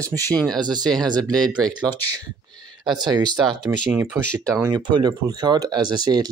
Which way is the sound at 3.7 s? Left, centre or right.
Right.